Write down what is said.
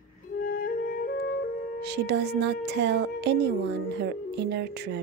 She does not tell anyone her inner treasure.